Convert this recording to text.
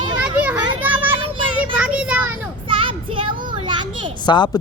એમાંથી હળગાવાનું, પછી ભાગી જવાનું. સાપ જેવું લાગે. સાપ.